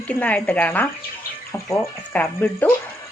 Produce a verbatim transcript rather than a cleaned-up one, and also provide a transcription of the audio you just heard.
ക്കുന്നതായിട്ട് കാണാം. അപ്പോൾ സ്ക്രബ് ഇട്ടു.